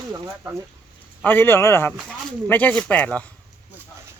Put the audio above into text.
เหลืองแล้วตอนนี้ เอาสีเหลืองเลยเหรอครับ ไม่ใช่18เหรอ ไม่ใช่